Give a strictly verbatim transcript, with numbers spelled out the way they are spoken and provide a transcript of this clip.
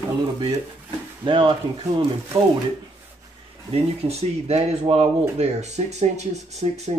A little bit. Now I can come and fold it. And then you can see that is what I want there. Six inches, six inches.